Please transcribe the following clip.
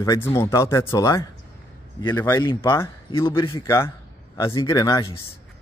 Ele vai desmontar o teto solar e ele vai limpar e lubrificar as engrenagens.